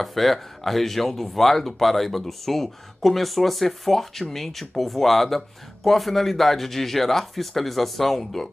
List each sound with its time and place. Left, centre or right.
0.0 s speech: centre